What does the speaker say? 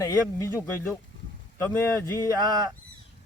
એક બીજું કહી દઉં, તમે જે આ